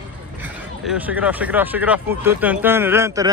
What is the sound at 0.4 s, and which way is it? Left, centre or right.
Speech, centre.